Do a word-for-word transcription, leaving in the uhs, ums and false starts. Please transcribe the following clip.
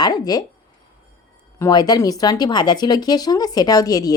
আর যে ময়দার মিশ্রণটি ভাজা ছিল ঘিয়ের সঙ্গে সেটাও দিয়ে দিয়ে।